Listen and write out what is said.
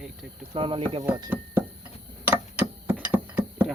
এটা একটু নর্মালি ক্যাপও আছে। এটা।